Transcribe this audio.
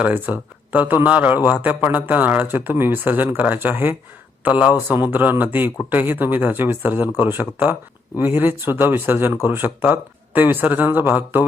करायचं? तर तो नारळ वाहत्या पाण्यात त्या नारळाचे तुम्ही विसर्जन करायचे आहे. तलाव, समुद्र, नदी कुठेही तुम्ही त्याचे विसर्जन करू शकता. विहिरीत सुद्धा विसर्जन करू शकतात. ते विसर्जनाचा भाग तो.